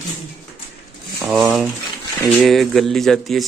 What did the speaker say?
और ये गली जाती है।